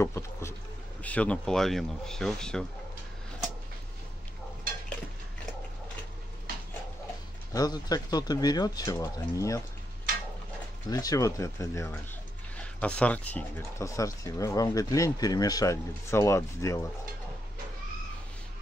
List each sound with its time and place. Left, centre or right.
0.0 s speech: centre
7.5 s speech: centre
10.9 s speech: centre